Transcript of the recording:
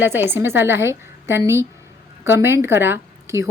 SMS आला आहे त्यांनी कमेंट करा की हो.